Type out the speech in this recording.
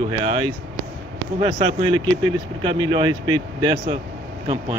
Reais. Conversar com ele aqui para ele explicar melhor a respeito dessa campanha.